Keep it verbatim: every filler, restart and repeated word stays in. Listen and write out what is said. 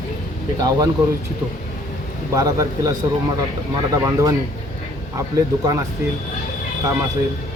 एक आव्हान करू इच्छितो की बारा तारखेला सर्व मराठा मराठा बांधवांनी आपले दुकान असतील, काम असेल.